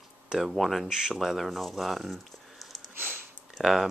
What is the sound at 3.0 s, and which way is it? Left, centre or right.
Sniff, right.